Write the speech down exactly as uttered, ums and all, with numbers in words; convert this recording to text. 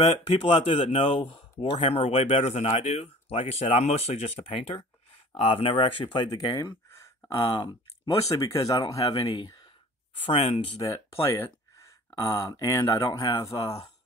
People out there that know Warhammer way better than I do. Like I said, I'm mostly just a painter. I've never actually played the game, um, mostly because I don't have any friends that play it, um, and I don't have uh,